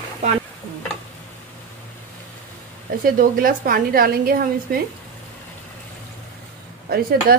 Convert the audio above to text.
पानी ऐसे 2 गिलास पानी डालेंगे हम इसमें और इसे 10।